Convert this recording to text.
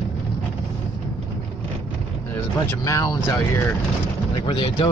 And there's a bunch of mounds out here, like where the adobe.